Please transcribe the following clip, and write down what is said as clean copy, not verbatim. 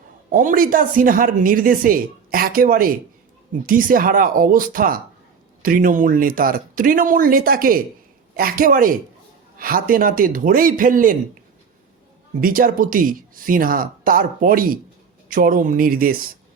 অমৃতা সিনহার নির্দেশে একেবারে দিশেহারা অবস্থা তৃণমূল নেতার। তৃণমূল নেতাকে একেবারে হাতে নাতে ধরেই ফেললেন বিচারপতি সিনহা। তারপরই চরম নির্দেশ।